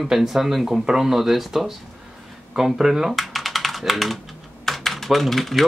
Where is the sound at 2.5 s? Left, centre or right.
Centre.